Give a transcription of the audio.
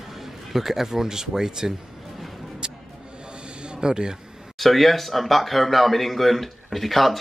Look at everyone just waiting. Oh dear. So yes, I'm back home now, I'm in England, and if you can't